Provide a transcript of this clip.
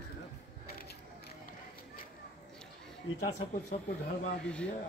ईटा सबको सबको ढलवा दीजिए।